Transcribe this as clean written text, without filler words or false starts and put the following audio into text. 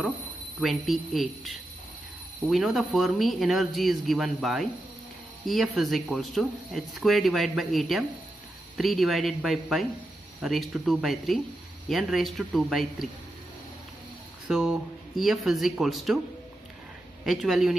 Of 28. We know the Fermi energy is given by EF is equals to h square divided by 8m, 3 divided by pi raised to 2 by 3, n raised to 2 by 3. So EF is equals to h value.